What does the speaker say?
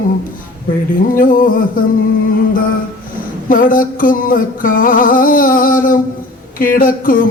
വെടിഞ്ഞോ അഹന്ത, നടക്കുന്ന കാലം കിടക്കും.